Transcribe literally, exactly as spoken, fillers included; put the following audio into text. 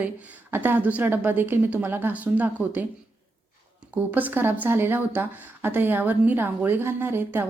आता हा दुसरा डब्बा देखील मी तुम्हाला घासून दाखवते. खूपच खराब झालेला होता. आता यावर मी रांगोळी घालणार आहे. त्यावर.